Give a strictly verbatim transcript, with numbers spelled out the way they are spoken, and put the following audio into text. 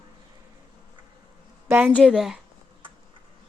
Bence de.